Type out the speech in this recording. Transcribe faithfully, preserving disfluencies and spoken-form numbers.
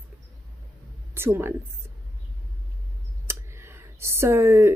two months. So.